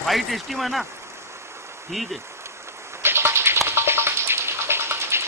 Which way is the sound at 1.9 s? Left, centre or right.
Centre.